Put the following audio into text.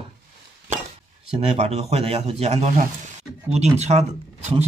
现在把这个坏的压缩机安装上，固定卡子重新。